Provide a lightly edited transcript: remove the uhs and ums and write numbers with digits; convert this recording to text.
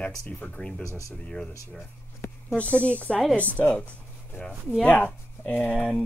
Nexty for Green Business of the Year this year. We're pretty excited. We're stoked. Yeah. And